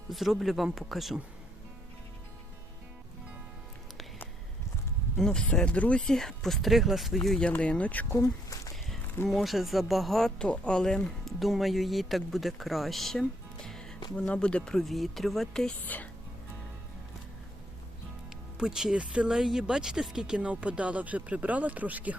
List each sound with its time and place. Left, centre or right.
0.1 s speech: centre
5.1 s speech: centre
6.1 s speech: centre
7.2 s speech: centre
7.5 s speech: left
8.2 s a sound: left
9.2 s speech: centre
11.3 s speech: centre
15.9 s speech: left
18.5 s speech: centre; by 22.1 s right